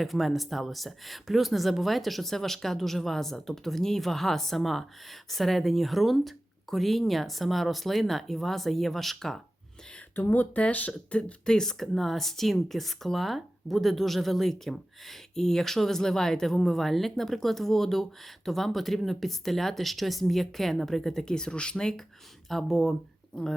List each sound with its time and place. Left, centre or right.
0.0 s speech: centre
10.2 s speech: left
10.5 s speech: left
22.4 s speech: centre
23.3 s speech: centre